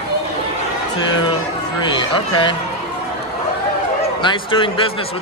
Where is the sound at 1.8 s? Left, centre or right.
Centre.